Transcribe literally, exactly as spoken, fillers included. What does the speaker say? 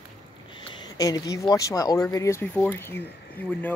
And if you've watched my older videos before, you, you would know.